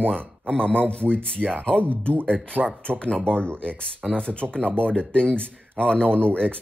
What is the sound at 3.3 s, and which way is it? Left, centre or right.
Speech, right.